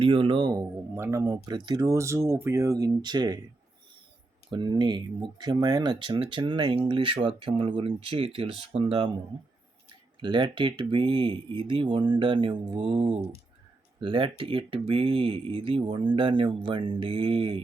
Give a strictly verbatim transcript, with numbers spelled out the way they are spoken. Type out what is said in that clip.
వీడియోలో మనము ప్రతిరోజు ఉపయోగించే కొన్ని ముఖ్యమైన చిన్న చిన్న ఇంగ్లీష్ వాక్యముల గురించి తెలుసుకుందాము. Let it be, ఇది ఉండనివ్వు. Let it be, ఇది ఉండనివ్వండి.